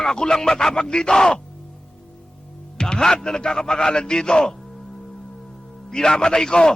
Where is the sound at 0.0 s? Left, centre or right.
Centre.